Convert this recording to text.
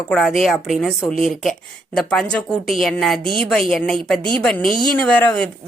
கூடாது அப்படின்னு சொல்லியிருக்கேன். இந்த பஞ்சக்கூட்டு எண்ணெய், தீப எண்ணெய், இப்போ தீப நெய்யின்னு வேற.